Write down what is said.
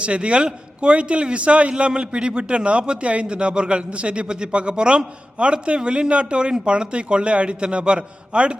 செய்திகள். குவைத்தில் விசா இல்லாமல் பிடிபட்ட 45 நபர்கள், இந்த செய்தியை பற்றி பார்க்க போகிறோம். அடுத்து வெளிநாட்டவரின் பணத்தை கொள்ளை அடித்த நபர். அடுத்து.